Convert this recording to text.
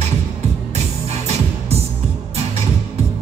(no speech)